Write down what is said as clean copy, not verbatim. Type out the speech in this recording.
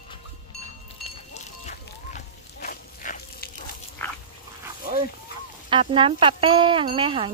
อาบน้ำปะแป้งแม่หาง